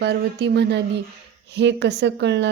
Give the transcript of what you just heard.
पार्वती म्हणाली, हे कसं कळणार?